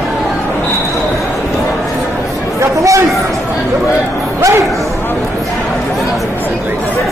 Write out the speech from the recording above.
Got the waist! Waist!